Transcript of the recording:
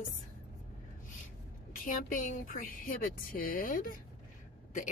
Camping prohibited. The